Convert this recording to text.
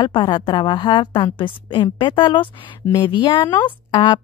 Para trabajar tanto en pétalos medianos a